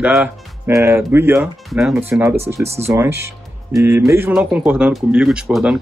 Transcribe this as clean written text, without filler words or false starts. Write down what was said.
Lugar do Ian, né, no final dessas decisões. E mesmo não concordando comigo, discordando.